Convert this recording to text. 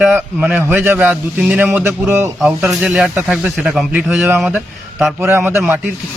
মানে হয়ে যাবে আর 2-3 দিনের মধ্যে পুরো আউটার যে লেয়ারটা থাকবে সেটা কমপ্লিট হয়ে যাবে আমাদের। তারপরে আমাদের মাটির।